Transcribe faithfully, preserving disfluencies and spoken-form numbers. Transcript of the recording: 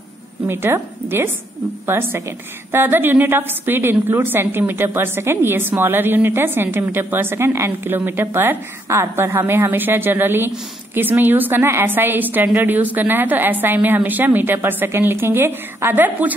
Meter this per second. The other unit of speed include centimeter per second, ये smaller unit है centimeter per second and kilometer per hour. पर हमें हमेशा generally किसमें use करना है, SI standard use करना है, तो एसआई में हमेशा मीटर पर सेकेंड लिखेंगे। अदर पूछा।